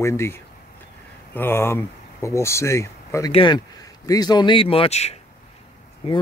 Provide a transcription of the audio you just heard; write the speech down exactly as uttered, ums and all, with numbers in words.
Windy. Um, but we'll see. But again, bees don't need much. We're